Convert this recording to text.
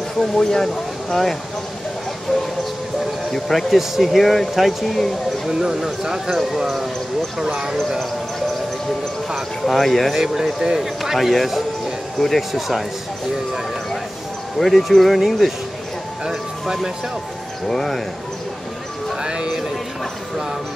Fu Yan. Hi. You practice here Tai Chi? No, just walk around in the park. Ah, yes. Every day. Ah, yes. Yeah. Good exercise. Yeah, right. Where did you learn English? By myself. Why? I from.